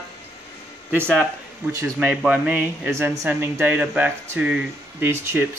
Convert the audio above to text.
This app, which is made by me, is then sending data back to these chips.